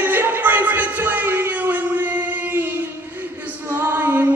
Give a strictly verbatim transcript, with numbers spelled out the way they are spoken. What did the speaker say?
The difference between you and me is lying.